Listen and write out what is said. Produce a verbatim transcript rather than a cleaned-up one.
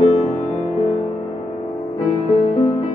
(no speech)